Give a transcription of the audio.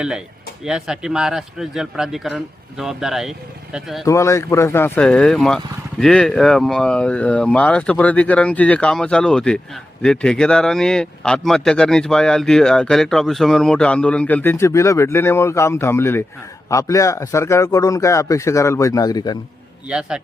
आहे. यासाठी महाराष्ट्र जल प्राधिकरण जबाबदार आहे त्याचा. तुम्हाला एक प्रश्न असा आहे, जे महाराष्ट्र प्राधिकरणाचे जे कामं चालू होते, जे ठेकेदारांनी आत्महत्या करण्याची पाळी आली, ती कलेक्टर ऑफिससमोर मोठं आंदोलन केलं, त्यांचे बिलं भेटले नाही म्हणून काम थांबलेले. आपल्या सरकारकडून काय अपेक्षा करायला पाहिजे नागरिकांनी? यासाठी.